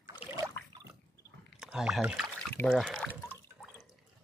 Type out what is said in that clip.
हाय हाय, बघा.